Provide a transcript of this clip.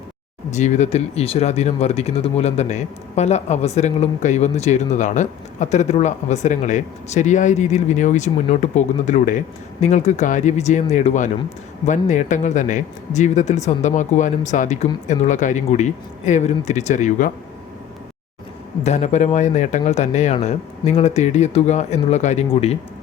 ജീവിതത്തിൽ ഈശ്വരാധീനം വർദ്ധിക്കുന്നത് മൂലം തന്നെ പല അവസരങ്ങളും കൈവന്നു ചേരുന്നതാണ്. അത്തരത്തിലുള്ള അവസരങ്ങളെ ശരിയായ രീതിയിൽ വിനിയോഗിച്ച് മുന്നോട്ട് പോകുന്നതിലൂടെ നിങ്ങൾക്ക് കാര്യവിജയം നേടുവാനും വൻ നേട്ടങ്ങൾ തന്നെ ജീവിതത്തിൽ സ്വന്തമാക്കുവാനും സാധിക്കും എന്നുള്ള കാര്യം കൂടി ഏവരും തിരിച്ചറിയുക. ധനപരമായ നേട്ടങ്ങൾ തന്നെയാണ് നിങ്ങളെ തേടിയെത്തുക എന്നുള്ള കാര്യം കൂടി.